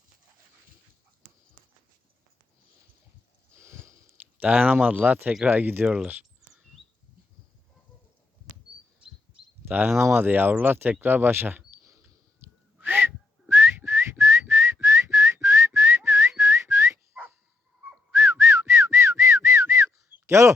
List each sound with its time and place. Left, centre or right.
3.5 s sniff: right
4.4 s speech: right
5.8 s speech: centre
9.6 s speech: right
12.8 s whistling: right
18.1 s whistling: right
20.2 s speech: right